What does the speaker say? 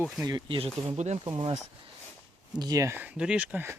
Кухнею і житловим будинком у нас є доріжка.